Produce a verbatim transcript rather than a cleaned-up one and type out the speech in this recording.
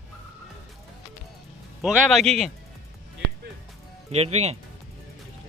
वो क्या है बाकी के गेट पे क्या?